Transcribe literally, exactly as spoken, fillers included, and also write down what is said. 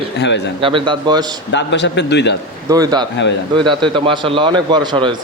হ্যাঁ ভাইজান। গাভীর দাঁত বয়স? দাঁত বয়স আপনার দুই দাঁত। দুই দাঁত। হ্যাঁ ভাইজান। দুই দাঁতে তো মাশাআল্লাহ অনেক বড় সড় হয়েছে।